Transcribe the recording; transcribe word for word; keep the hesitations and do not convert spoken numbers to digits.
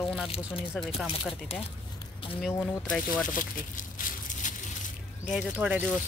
उन्हात बसून ही सगळी कामं करते त्या आणि मी ऊन उतरायची वाट बघते. घ्यायचं थोड्या दिवस.